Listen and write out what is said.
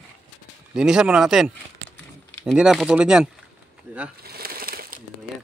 Linisan muna natin. Hindi na putulin yan. Hindi na. Hindi na yan.